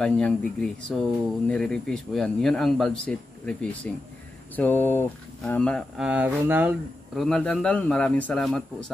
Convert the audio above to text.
Kanyang degree. So nire-reface po yan. Yun ang valve seat refacing. So Ronald Andal, maraming salamat po sa